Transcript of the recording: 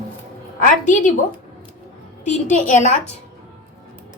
আর দিয়ে দিব 3টে এলাচ।